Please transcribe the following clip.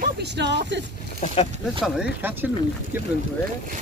What we started. This fella, you're catching them, giving them to her.